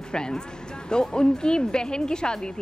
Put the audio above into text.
Friends, तो उनकी बहन की शादी थी।